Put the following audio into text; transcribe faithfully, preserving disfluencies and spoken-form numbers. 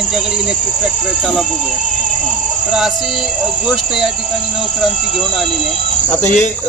त्यांच्याकडे electric tractor आहे, चला बघूया. तर अशी गोष्ट या ठिकाणी नवक्रांती घेऊन आलेली आहे. आता हे.